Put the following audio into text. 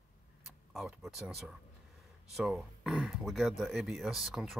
Output sensor. So we got the ABS control.